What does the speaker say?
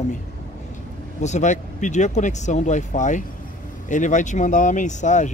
Você vai pedir a conexão do Wi-Fi, ele vai te mandar uma mensagem.